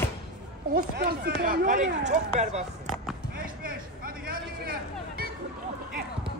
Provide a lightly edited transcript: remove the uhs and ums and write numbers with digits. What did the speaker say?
Oscar Kaleci çok berbatsın. 5-5. Hadi gel geriye.